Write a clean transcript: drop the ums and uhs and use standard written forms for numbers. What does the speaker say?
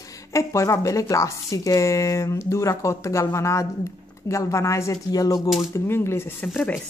E poi vabbè, le classiche Duracoat Galvanized Yellow Gold, il mio inglese è sempre pessimo.